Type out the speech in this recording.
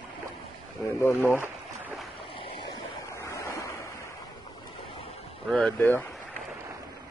You don't know. Right there.